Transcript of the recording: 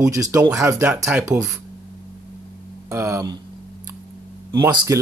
Just don't have that type of muscularity.